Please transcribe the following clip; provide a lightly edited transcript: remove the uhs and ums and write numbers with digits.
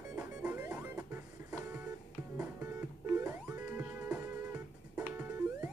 (no speech)